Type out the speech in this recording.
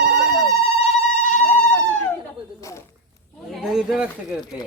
এটা রাখতে গেলে।